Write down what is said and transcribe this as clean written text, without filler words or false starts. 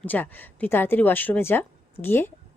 যা, তুই তাড়াতাড়ি ওয়াশরুমে যা, গিয়ে।